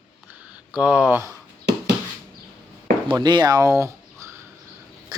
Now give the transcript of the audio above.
ก็ หมดนี่เอา